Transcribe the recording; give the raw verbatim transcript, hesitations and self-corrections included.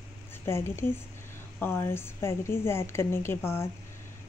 Spaghettis. और spaghettis add करने के बाद।